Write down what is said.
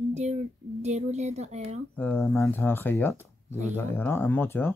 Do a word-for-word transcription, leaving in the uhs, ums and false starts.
نديرو نديرو لها دائرة. آه معناتها خياط، نديرو دائرة. Un moteur.